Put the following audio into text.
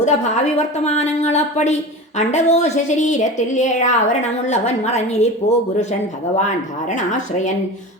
ഭൂതഭാവി വർത്തമാനങ്ങളപ്പടി അണ്ഡകോശ ശരീരത്തിൽ ഏഴാവരണമുള്ളവൻ മറഞ്ഞിരിപ്പൂ പുരുഷൻ ഭഗവാൻ ധാരണാശ്രയൻ.